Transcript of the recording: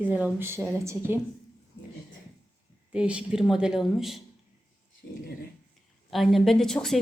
Güzel olmuş. Şöyle çekeyim. Evet. Değişik bir model olmuş. Şeylere. Aynen, ben de çok seviyorum.